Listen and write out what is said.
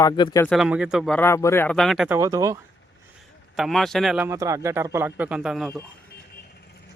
ಹಗ್ಗದ ಕೆಲಸ ಎಲ್ಲ ಮುಗೀತು. ಬರೀ ಅರ್ಧ ಗಂಟೆ ತಗೋದು. ತಮಾಷೆನೇ ಎಲ್ಲ ಮಾತ್ರ ಹಗ್ಗ ಟಾರ್ಪಲ್ ಹಾಕ್ಬೇಕು ಅಂತ ಅನ್ನೋದು.